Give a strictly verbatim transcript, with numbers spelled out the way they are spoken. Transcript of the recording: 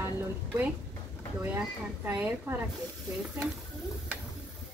Lo licué, lo voy a dejar caer para que espese.